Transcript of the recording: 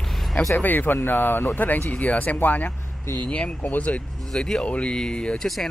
Em sẽ về phần nội thất để anh chị xem qua nhé. Thì như em có giới thiệu thì chiếc xe.